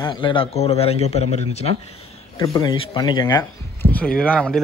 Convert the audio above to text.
லடாக்கோ இல்லை வேறு எங்கேயோ போகிற மாதிரி இருந்துச்சுன்னா ட்ரிப்புங்க யூஸ் பண்ணிக்கோங்க. ஸோ இதுதான் நான் வண்டியில்.